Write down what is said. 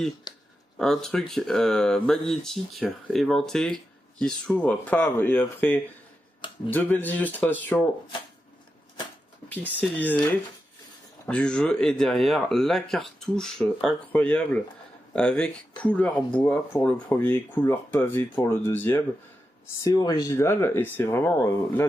Un truc magnétique, aimanté, qui s'ouvre, pam, et après deux belles illustrations pixelisées du jeu, et derrière la cartouche incroyable avec couleur bois pour le premier, couleur pavé pour le deuxième. C'est original et c'est vraiment là.